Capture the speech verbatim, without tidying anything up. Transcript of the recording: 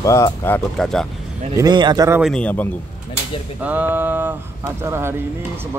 Pak Gatot Kaca. Ini acara apa ini, Abangku? Uh, acara hari ini seperti